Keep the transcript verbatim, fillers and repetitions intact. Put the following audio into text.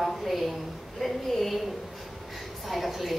ร้องเพลง เล่นเพลง ทรายกับทะเล